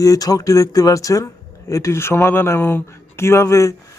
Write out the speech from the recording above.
এই ছকটি দেখতে পাচ্ছেন, এটির সমাধান এবং কিভাবে।